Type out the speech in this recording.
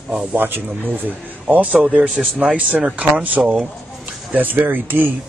watching a movie. Also, there's this nice center console that's very deep.